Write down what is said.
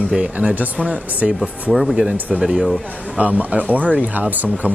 Day, and I just want to say before we get into the video, I already have some